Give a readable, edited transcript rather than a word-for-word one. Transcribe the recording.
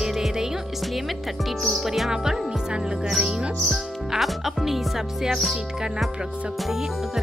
रह रही हूँ, इसलिए मैं 32 पर यहाँ पर निशान लगा रही हूँ। आप अपने हिसाब से आप सीट का नाप रख सकते हैं। अगर